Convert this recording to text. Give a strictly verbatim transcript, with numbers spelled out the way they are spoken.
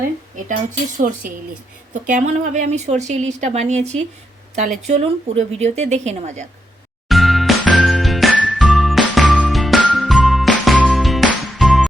এটা হচ্ছে সর্ষে ইলিশ। তো কেমনভাবে আমি সর্ষে ইলিশটা বানিয়েছি তাহলে চলুন পুরো ভিডিওতে দেখে নেওয়া যাক।